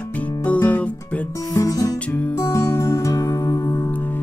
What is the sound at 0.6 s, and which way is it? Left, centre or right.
Music, left.